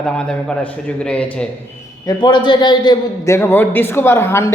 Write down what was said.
দামাদামি করার সুযোগ রয়েছে। এরপরে যে গাড়িটি দেখাবো, ডিসকভার 100।